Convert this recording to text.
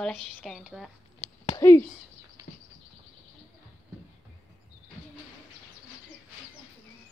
Let's just get into it. Peace.